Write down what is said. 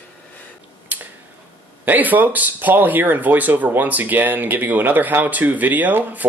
Hey folks, Paul here in VoiceOver once again, giving you another how-to video for